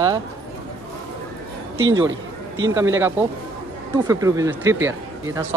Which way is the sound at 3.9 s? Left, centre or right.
Centre.